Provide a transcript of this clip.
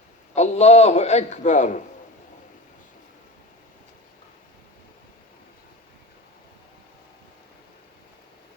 Allahu Ekber.